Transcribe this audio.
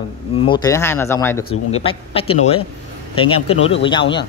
Một thế hai là dòng này được sử dụng cái patch kết nối ấy. Thì anh em kết nối được với nhau nhá.